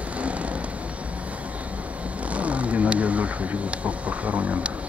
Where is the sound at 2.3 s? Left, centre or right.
Right.